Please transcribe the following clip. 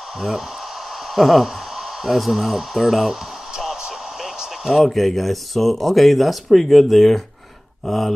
Yep. That's an out. Third out. Thompson makes the Okay, guys. So, okay, that's pretty good there.